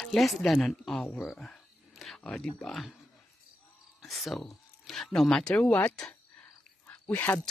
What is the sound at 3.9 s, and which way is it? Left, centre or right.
Speech, centre.